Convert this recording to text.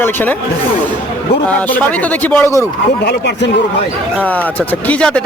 কালেকশনে। গরু কাক বলে? সবই তো দেখছি বড় গরু। খুব ভালো পার্সেন্ট গরু ভাই। আচ্ছা আচ্ছা, কি জাত এটা?